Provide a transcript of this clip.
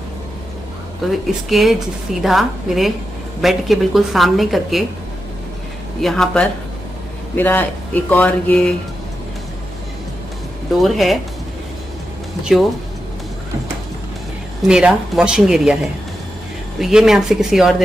तो इसके सीधा मेरे बेड के बिल्कुल सामने करके यहाँ पर मेरा एक और ये डोर है जो मेरा वॉशिंग एरिया है। तो ये मैं आपसे किसी और दिन।